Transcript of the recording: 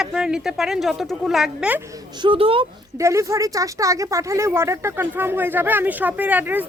আপনারা নিতে পারেন যতটুকু লাগবে। শুধু ডেলিভারি চার্জটা আগে পাঠালে অর্ডারটা কনফার্ম হয়ে যাবে। আমি শপের অ্যাড্রেস।